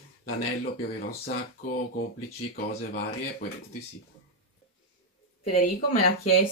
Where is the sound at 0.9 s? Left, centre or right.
Left.